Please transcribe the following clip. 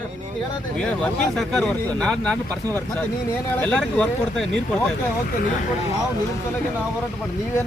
Working ಸರ್ಕಾರ work, not personal work sir. ನೀನ್ ಏನ್ ಎಲ್ಲರಿಗೂ ವರ್ಕ್ ಕೊಡ್ತಾ, ನೀರು ಕೊಡ್ತಾ ಇದ್ದಾರೆ. ಓಕೆ, ನೀರು ಕೊಟ್ಟು ನಾವು ನೀರಿನ ಸಲುವಾಗಿ ನಾವು ಹೋರಾಟ ಮಾಡಿ ನೀವೇನ್.